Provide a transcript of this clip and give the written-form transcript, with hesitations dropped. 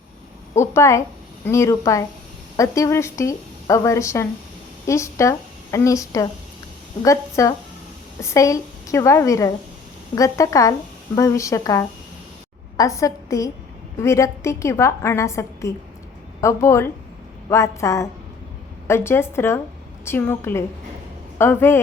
उपाय, निरुपाय. अतिवृष्टी, अवर्षण. इष्ट, अनिष्ट. गच्च, सैल किंवा विरळ. गतकाल, भविष्यकाळ. आसक्ती, विरक्ती किंवा अनासक्ती. अबोल, वाचाळ. अजस्त्र, चिमुकले. अव्यय.